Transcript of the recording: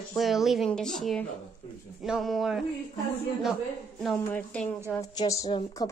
We're leaving this year. No more things left. Just a couple.